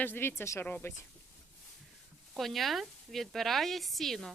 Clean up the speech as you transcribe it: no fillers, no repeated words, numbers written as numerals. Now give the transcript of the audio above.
Ж дивіться, що робить. Коня відбирає сіно.